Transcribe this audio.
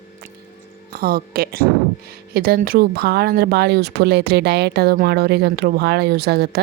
Okay, ಇದಂತೂ ಭಾಳ ಅಂದ್ರೆ ಭಾಳ ಯೂಸ್ಫುಲ್ ಐತ್ರಿ. ಡಯಟ್ ಅದು ಮಾಡೋರಿಗಂತೂ ಭಾಳ ಯೂಸ್ ಆಗುತ್ತೆ.